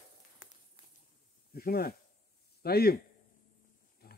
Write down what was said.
Тишина. Стоим.